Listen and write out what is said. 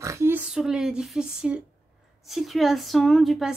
Prise sur les difficiles situations du passé.